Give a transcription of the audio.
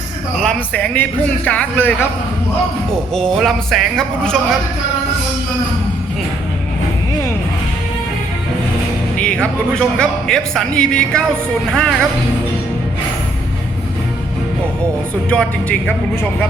ลำแสงนี้พุ่งจากเลยครับ โอ้โหลำแสงครับคุณผู้ชมครับ นี่ครับคุณผู้ชมครับ Epson EB 905ครับ โอ้โห สุดยอดจริง ๆ ครับคุณผู้ชมครับ